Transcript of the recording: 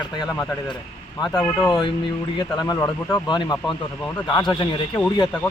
ಎಲ್ಲ ಮಾತಾಡಿದ್ದಾರೆ. ಮಾತಾಡ್ಬಿಟ್ಟು ಈ ಹುಡುಗಿಗೆ ತಲೆ ಮೇಲೆ ಹೊಡೆದ್ಬಿಟ್ಟು, ಬಾ ನಿಮ್ಮ ಅಪ್ಪ ಅಂತ ತೋರ್ಸು ಅಂದ್ಬಿಟ್ಟು ಘಾಟ್ ಸೆಕ್ಷನ್ ಏರಿಯಾಕ್ಕೆ ಹುಡುಗಿ ಎತ್ತಕ್ಕೆ.